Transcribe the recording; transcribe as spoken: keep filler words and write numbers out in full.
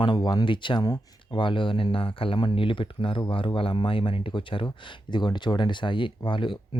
మనం వంద ఇచ్చాము. వాళ్ళు నిన్న కళ్ళమ్మ నీళ్లు పెట్టుకున్నారు. వారు వాళ్ళ అమ్మాయి మన ఇంటికి వచ్చారు. ఇదిగోండి చూడండి సాయి వాళ్ళు.